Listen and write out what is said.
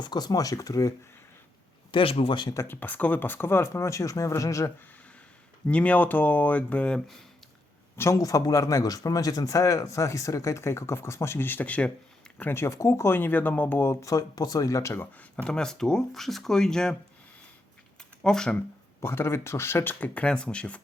W kosmosie, który też był właśnie taki paskowy, paskowy, ale w pewnym momencie już miałem wrażenie, że nie miało to jakby ciągu fabularnego, że w pewnym momencie cała historia Kajtka i Koka w kosmosie gdzieś tak się kręciła w kółko i nie wiadomo było co, po co i dlaczego. Natomiast tu wszystko idzie, owszem, bohaterowie troszeczkę kręcą się w